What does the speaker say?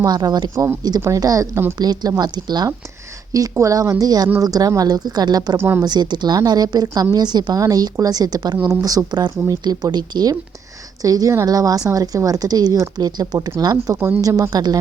மாறுற வரைக்கும் இது பண்ணிவிட்டு நம்ம பிளேட்டில் மாற்றிக்கலாம். ஈக்குவலாக வந்து 200 கிராம் அளவுக்கு கடலைப்பருப்பும் நம்ம சேர்த்துக்கலாம். நிறைய பேர் கம்மியாக சேர்ப்பாங்க, ஆனால் ஈக்குவலாக சேர்த்து பாருங்கள், ரொம்ப சூப்பராக இருக்கும் இட்லி பொடிக்கு. ஸோ இதையும் நல்லா வாசம் வரைக்கும் வறுத்துட்டு இதையும் ஒரு பிளேட்டில் போட்டுக்கலாம். இப்போ கொஞ்சமாக கடலை.